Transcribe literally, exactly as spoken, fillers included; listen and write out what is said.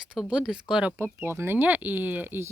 Буде скоро поповнення, і